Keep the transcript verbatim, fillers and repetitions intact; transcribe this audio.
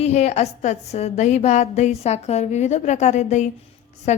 हे असतंच. दही भात, दही साखर, विविध प्रकारे दही.